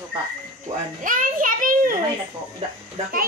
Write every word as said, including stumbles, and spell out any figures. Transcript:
Kuan. Gamay dako. Da, dako.